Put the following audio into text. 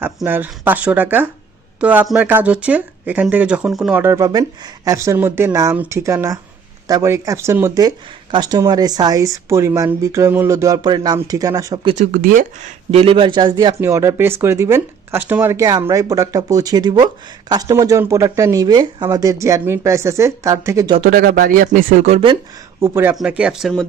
আপনার 500 টাকা। তো আপনার কাজ হচ্ছে এখান থেকে যখন কোনো অর্ডার পাবেন, অ্যাপসের মধ্যে নাম, ঠিকানা, তারপরে অ্যাপসের মধ্যে কাস্টমারের সাইজ, পরিমাণ, বিক্রয় মূল্য দেওয়ার পরে নাম, ঠিকানা সব কিছু দিয়ে ডেলিভারি চার্জ দিয়ে আপনি অর্ডার প্লেস করে দিবেন। কাস্টমারকে আমরাই প্রোডাক্টটা পৌঁছিয়ে দিব। কাস্টমার যখন প্রোডাক্টটা নিবে, আমাদের যে অ্যাডমিন প্রাইস আছে তার থেকে যত টাকা বাড়িয়ে আপনি সেল করবেন, উপরে আপনাকে অ্যাপসের মধ্যে।